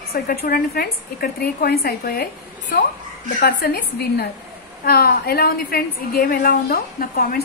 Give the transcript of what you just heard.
So ఇక్కడ చూడండి friends, ఇక్కడ 3 కాయిన్స్ అయిపోయాయి. So the person is winner. ఎలా ఉంది ఫ్రెండ్స్ ఈ గేమ్ ఎలా ఉందో నాకు కామెంట్స్.